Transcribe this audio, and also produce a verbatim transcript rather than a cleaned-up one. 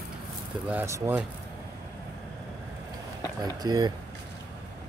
The last one right there.